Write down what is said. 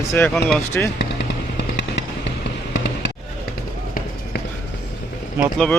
এখন লঞ্চটি মতলবে।